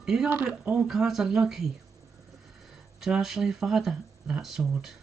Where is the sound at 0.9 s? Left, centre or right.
Centre.